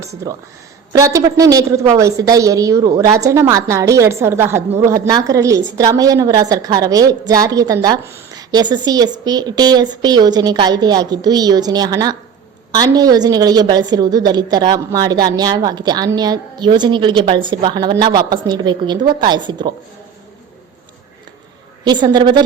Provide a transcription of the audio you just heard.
ನಡೆಸಿದರು. ಪ್ರತಿಭಟನೆ ನೇತೃತ್ವ ವಹಿಸಿದ್ದ ಯರಿಯೂರು ರಾಜಣ್ಣ ಮಾತನಾಡಿ, 2013-14ರಲ್ಲಿ ಸಿದ್ದರಾಮಯ್ಯನವರ ಸರ್ಕಾರವೇ ಜಾರಿಗೆ ತಂದ ಎಸ್ಸಿ, ಟಿಎಸ್ಪಿ ಯೋಜನೆ ಕಾಯ್ದೆಯಾಗಿದ್ದು, ಈ ಯೋಜನೆಯ ಹಣ ಅನ್ಯ ಯೋಜನೆಗಳಿಗೆ ಬಳಸಿರುವುದು ದಲಿತರ ಮಾಡಿದ ಅನ್ಯಾಯವಾಗಿದೆ. ಅನ್ಯ ಯೋಜನೆಗಳಿಗೆ ಬಳಸಿರುವ ಹಣವನ್ನು ವಾಪಸ್ ನೀಡಬೇಕು ಎಂದು ಒತ್ತಾಯಿಸಿದರು. ಈ ಸಂದರ್ಭದಲ್ಲಿ.